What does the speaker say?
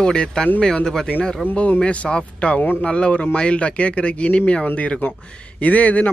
உடைய தன்மை வந்து பார்த்திங்கன்னா ரொம்பவுமே சாஃப்டாகவும் நல்ல ஒரு மைல்டாக கேட்குறதுக்கு இனிமையாக வந்து இருக்கும். இதே இது.